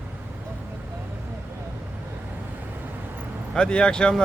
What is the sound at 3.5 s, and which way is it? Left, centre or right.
Speech, centre.